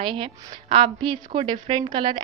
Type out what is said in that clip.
हैं। आप भी इसको डिफरेंट कलर।